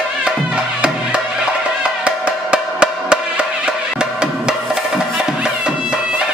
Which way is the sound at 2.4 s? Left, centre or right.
Centre.